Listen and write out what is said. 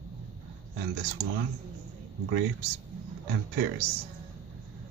And this one, grapes and pears.